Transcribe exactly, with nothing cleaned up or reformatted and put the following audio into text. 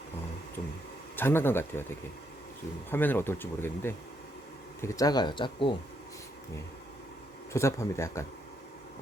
어, 좀 장난감 같아요. 되게 지금 화면을 어떨지 모르겠는데 되게 작아요. 작고, 예, 조잡합니다. 약간.